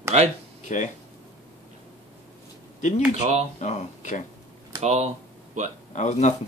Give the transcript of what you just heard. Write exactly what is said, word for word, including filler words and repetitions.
Ride. Okay. Didn't you? Call. Oh, okay. Call. What? I was nothing.